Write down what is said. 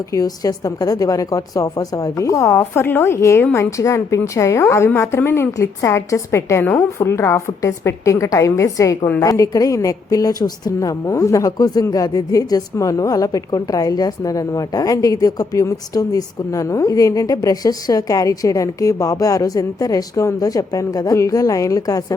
Use చేస్తాం కదా, Diwani cot sofas అవి. ఆఫర్ లో ఏవి మంచిగా అనిపించాయో అవి మాత్రమే నేను క్లిప్స్ యాడ్ చేసి పెట్టాను. ఫుల్ రా ఫుటేజ్ పెట్టి ఇంకా టైం వేస్ట్ చేయకుండా. అండ్ ఇక్కడ ఈ నెక్ పిల్లో చూస్తున్నాము, నా కోసం కాదు ఇది, జస్ట్ మను అలా పెట్టుకొని ట్రయల్ చేస్తున్నారు అనమాట. అండ్ ఇది ఒక ప్యూమిక్ స్టోన్ తీసుకున్నాను. ఇది ఏంటంటే బ్రషెస్ క్యారీ చేయడానికి. బాబాయ్ ఆ రోజు ఎంత రష్ గా ఉందో చెప్పాను కదా, ఫుల్ గా లైన్లు కాసాం.